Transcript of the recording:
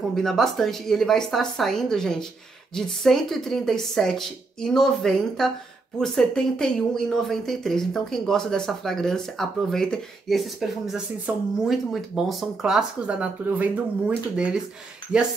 Combina bastante. E ele vai estar saindo, gente, de R$ 137,90 por R$ 71,93. Então quem gosta dessa fragrância, aproveita. E esses perfumes assim são muito, muito bons, são clássicos da Natura, eu vendo muito deles. E assim,